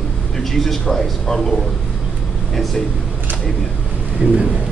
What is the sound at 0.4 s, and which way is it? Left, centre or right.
Speech, centre.